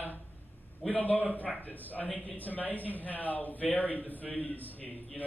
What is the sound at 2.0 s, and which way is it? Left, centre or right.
A man's voice, left.